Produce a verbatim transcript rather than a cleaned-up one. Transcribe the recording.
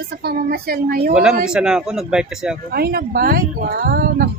Sa pamamasyal ngayon. Wala, mag-isa lang ako. Nagbike kasi ako. Ay, nagbike. Wow. Nag